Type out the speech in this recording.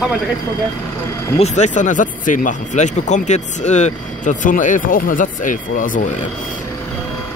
Kann man direkt vergessen. Man muss direkt einen Ersatz 10 machen. Vielleicht bekommt jetzt Station 11 auch einen Ersatz 11 oder so. Ey.